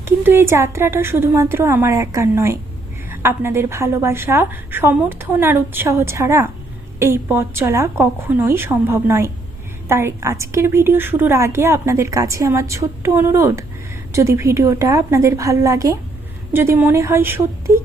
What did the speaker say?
কিন্তু এই যাত্রাটা শুধুমাত্র আমার একার নয়, আপনাদের ভালোবাসা, সমর্থন আর উৎসাহ ছাড়া এই পথ চলা কখনোই সম্ভব নয়। তাই আজকের ভিডিও শুরুর আগে আপনাদের কাছে আমার ছোট্ট অনুরোধ, যদি ভিডিওটা আপনাদের ভালো লাগে, যদি মনে হয় সত্যিই।